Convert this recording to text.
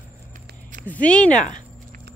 Xena.